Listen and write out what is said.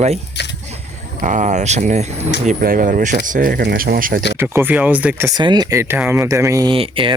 আর সামনে ড্রাইভার বসে আছে, এখানে সমস্যা হইতে। একটা কফি হাউস দেখতেছেন, এটা আমাদের আমি এর।